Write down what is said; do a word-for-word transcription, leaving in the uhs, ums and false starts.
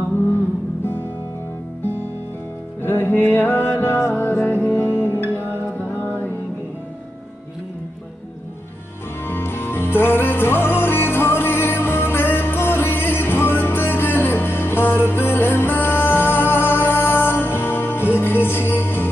रहे या ना रहे याद आएंगे ये पल। তার ধরি ধরি মনে করি ধরতে গেলে আর পেলে না। দেখেছি।